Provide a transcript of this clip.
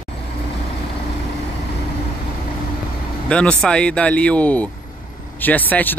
Dando saída ali o G7.